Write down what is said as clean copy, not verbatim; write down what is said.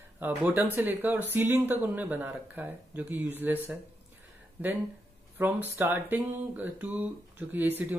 Bottom से लेकर और सीलिंग तक उन्होंने बना रखा है, जो कि यूजलेस है। Then from starting to जो कि ACT।